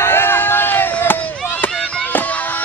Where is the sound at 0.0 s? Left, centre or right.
Left.